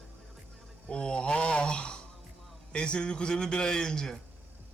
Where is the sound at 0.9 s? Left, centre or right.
Left.